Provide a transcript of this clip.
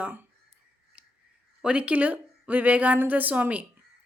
ഒരിക്കൽ വിവേകാനന്ദ സ്വാമി.